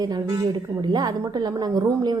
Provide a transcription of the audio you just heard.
என்னால் வீடியோ எடுக்க முடியல. அது மட்டும் இல்லாமல் நாங்கள் ரூம்லேயே.